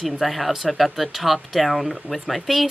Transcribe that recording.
I have. So I've got the top down with my face.